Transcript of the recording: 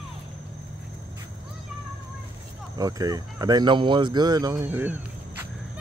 Okay, I think number one's good. I mean, yeah.